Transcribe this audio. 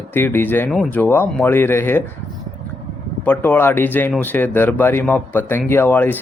બધી ડિઝાઇનો જોવા મળી રહે. પટોળા ડિઝાઇનો છે, દરબારીમાં પતંગિયાવાળી.